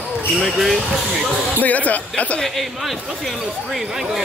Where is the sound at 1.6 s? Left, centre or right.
Left.